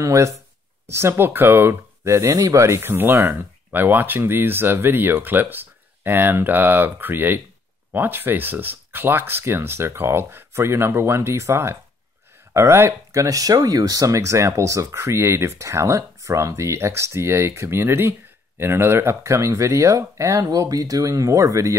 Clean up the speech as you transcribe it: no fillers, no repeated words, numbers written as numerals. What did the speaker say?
With simple code that anybody can learn by watching these video clips and create watch faces, clock skins they're called, for your number 1 D5. All right, going to show you some examples of creative talent from the XDA community in another upcoming video, and we'll be doing more videos.